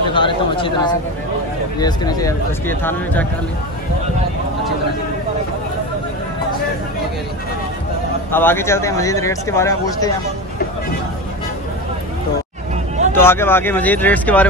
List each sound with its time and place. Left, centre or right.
0.1 s speech: centre
8.3 s speech: centre
13.1 s speech: centre